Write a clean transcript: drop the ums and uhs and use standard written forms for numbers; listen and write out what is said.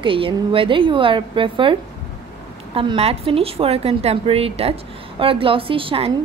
Occasion. Whether you are prefer a matte finish for a contemporary touch or a glossy shine.